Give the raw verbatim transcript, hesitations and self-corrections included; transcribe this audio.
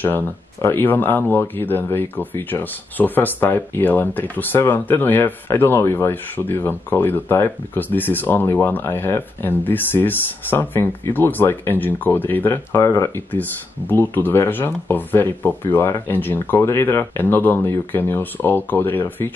Or even unlock hidden vehicle features. So first type E L M three two seven, then we have, I don't know if I should even call it a type, because this is only one I have, and this is something, it looks like engine code reader, however it is Bluetooth version of very popular engine code reader, and not only you can use all code reader features,